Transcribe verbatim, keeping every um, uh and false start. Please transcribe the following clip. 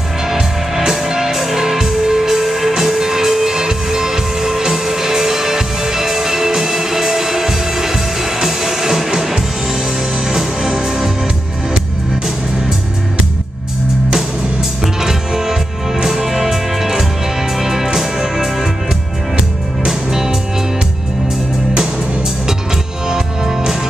(no speech)